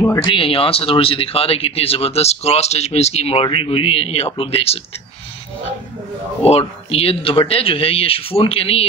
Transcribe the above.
Embroidery है, यहाँ से थोड़ी सी दिखा रहे हैं कितनी ज़बरदस्त क्रॉस स्टिच में इसकी एम्ब्रॉयडरी हुई है, ये आप लोग देख सकते हैं। और ये दुपट्टे जो है ये शिफॉन के नहीं,